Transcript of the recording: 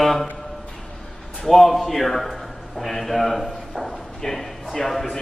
Walk here and see our position.